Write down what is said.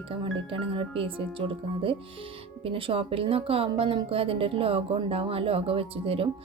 വേണ്ടിയിട്ടാണ് ഇങ്ങനെ ഒരു പീസ് വെച്ച് കൊടുക്കുന്നത്. പിന്നെ ഷോപ്പിൽ നിന്നൊക്കെ ആകുമ്പോൾ നമുക്ക് അതിന്റെ ഒരു ലോഗോ ഉണ്ടാവും, ആ ലോഗോ വെച്ച് തരും.